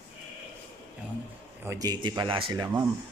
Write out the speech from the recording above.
Yun. OJT pala sila, ma'am.